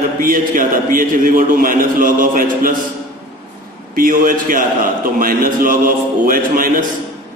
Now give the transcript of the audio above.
pH क्या था? pH is equal to minus log of H plus। pOH क्या था? तो minus log of OH minus।